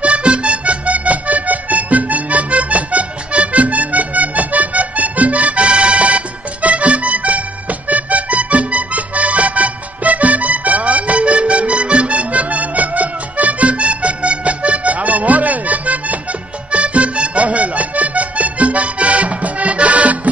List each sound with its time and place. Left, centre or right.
0.0 s accordion: right